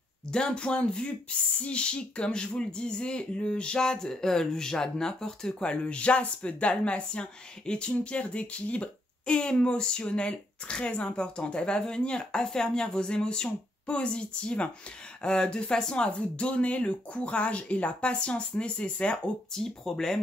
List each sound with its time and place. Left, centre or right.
0.3 s speech: centre
19.5 s speech: centre